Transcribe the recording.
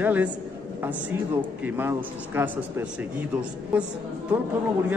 Ha sido quemado sus casas, perseguidos. Pues todo el pueblo boliviano.